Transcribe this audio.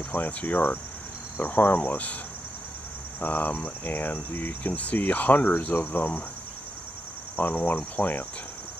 Plants in your yard. They're harmless. And you can see hundreds of them on one plant.